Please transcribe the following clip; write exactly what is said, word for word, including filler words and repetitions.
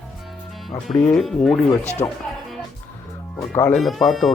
அப்படியே மூடி வச்சிட்டோம். காலையில் பார்த்த.